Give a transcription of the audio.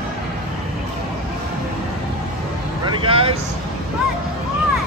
Ready, guys? What?